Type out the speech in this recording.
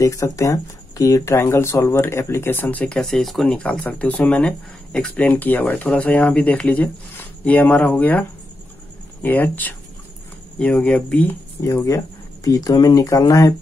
देख सकते हैं कि triangle solver application से कैसे इसको निकाल सकते हैं, उसमें मैंने एक्सप्लेन किया हुआ है। थोड़ा सा यहाँ भी देख लीजिए, ये हमारा हो गया H, ये हो गया B, ये हो गया P। तो हमें निकालना है।